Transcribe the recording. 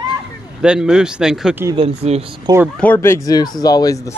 Then Moose, then Cookie, then Zeus. Poor, poor big Zeus is always the